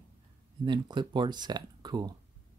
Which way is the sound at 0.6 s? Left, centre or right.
Centre.